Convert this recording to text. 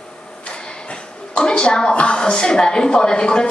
Cominciamo a osservare un po' la decorazione.